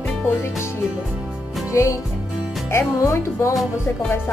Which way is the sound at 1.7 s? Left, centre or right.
Left.